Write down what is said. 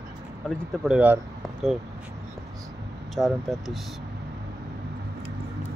अरे जीतते पड़ेगा यार तो 4:35।